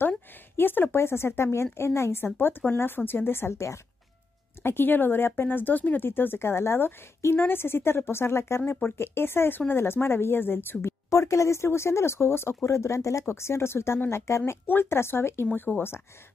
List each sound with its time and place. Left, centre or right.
0.6 s a woman's voice: left
4.6 s a woman's voice: left